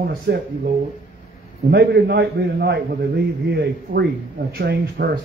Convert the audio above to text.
Want to accept you, Lord. And maybe tonight be the night where they leave here a free, a changed person.